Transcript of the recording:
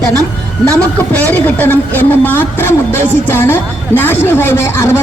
നമുക്ക് പേര് കിട്ടണം എന്ന് മാത്രം ഉദ്ദേശിച്ചാണ് നാഷണൽ ഹൈവേ.